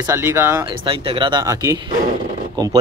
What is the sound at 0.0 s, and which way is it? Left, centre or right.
Speech, centre.